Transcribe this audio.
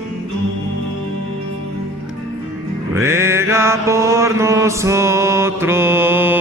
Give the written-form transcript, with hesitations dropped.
Ruega por nosotros.